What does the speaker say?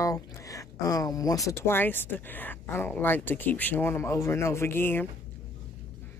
Once or twice. I don't like to keep showing them over and over again.